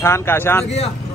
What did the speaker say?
Kashan.